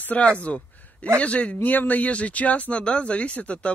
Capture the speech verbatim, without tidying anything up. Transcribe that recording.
Сразу, ежедневно, ежечасно, да, зависит от того,